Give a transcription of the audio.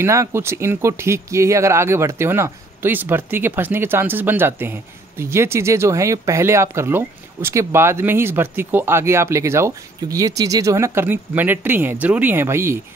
बिना कुछ इनको ठीक किए ही अगर आगे बढ़ते हो ना तो इस भर्ती के फंसने के चांसेस बन जाते हैं। तो ये चीज़ें जो हैं ये पहले आप कर लो, उसके बाद में ही इस भर्ती को आगे आप लेके जाओ, क्योंकि ये चीज़ें जो है ना करनी मैंडेटरी हैं, ज़रूरी हैं भाई।